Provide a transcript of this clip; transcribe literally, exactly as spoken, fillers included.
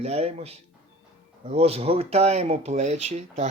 Розгортаємо плечі та